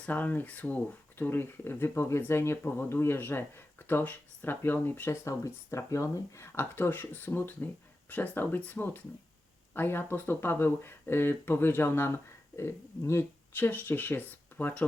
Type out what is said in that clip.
Uniwersalnych słów, których wypowiedzenie powoduje, że ktoś strapiony przestał być strapiony, a ktoś smutny przestał być smutny. A i apostoł Paweł powiedział nam, nie cieszcie się z płaczącego.